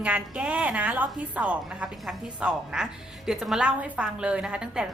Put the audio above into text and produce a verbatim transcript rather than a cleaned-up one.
งานแก้นะรอบที่สองนะคะ เป็นครั้งที่สองนะ เดี๋ยวจะมาเล่าให้ฟังเลยนะคะ ตั้งแต่